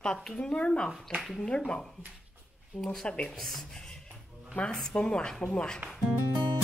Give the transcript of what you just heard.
Tá tudo normal, tá tudo normal. Não sabemos. Mas vamos lá, vamos lá.